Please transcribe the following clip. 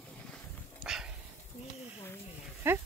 Hè?